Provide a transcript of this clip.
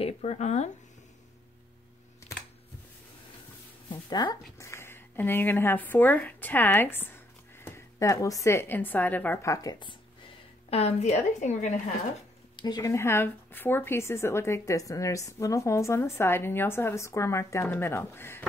Paper on, like that. And then you're going to have 4 tags that will sit inside of our pockets. The other thing we're going to have is you're going to have 4 pieces that look like this, and there's little holes on the side, and you also have a score mark down the middle.